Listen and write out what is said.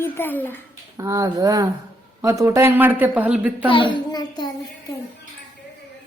ಇದಲ್ಲ. ಹೌದಾ? ಮತ್ತ ಊಟ ಹೆಂಗ್ ಮಾಡ್ತೀಯಪ್ಪ ಹಲ್ ಬಿತ್ತಂದ್ರ? ತರಿಸ್ತೇನೆ.